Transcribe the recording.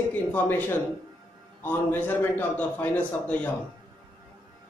Information on measurement of the fineness of the yarn.